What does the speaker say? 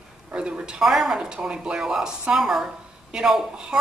Or the retirement of Tony Blair last summer, you know,